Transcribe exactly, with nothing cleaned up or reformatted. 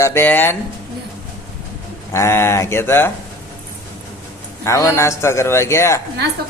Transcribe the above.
બેન, હા, કેતા આવો નાસ્તો કરવા ગયા. નાસ્તો.